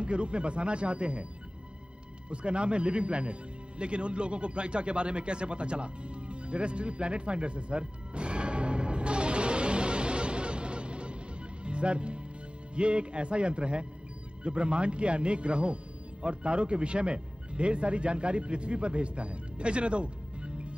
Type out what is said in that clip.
के रूप में बसाना चाहते हैं। उसका नाम है लिविंग प्लैनेट। लेकिन उन लोगों को ब्राइटा के बारे में कैसे पता चला? Terrestrial planet finder से सर। सर, ये एक ऐसा यंत्र है जो ब्रह्मांड के अनेक ग्रहों और तारों के विषय में ढेर सारी जानकारी पृथ्वी पर भेजता है। भेजने दो।